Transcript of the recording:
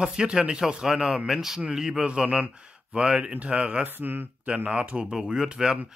Passiert ja nicht aus reiner Menschenliebe, sondern weil Interessen der NATO berührt werden.